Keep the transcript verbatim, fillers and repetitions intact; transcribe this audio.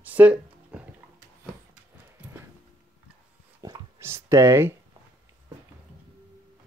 Sit. Stay.